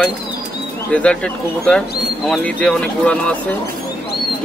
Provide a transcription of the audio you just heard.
Resulted কবুতর, আমার নিজে অনেক উড়ানো আছে।